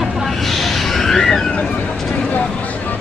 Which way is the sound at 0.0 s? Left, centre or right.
Centre.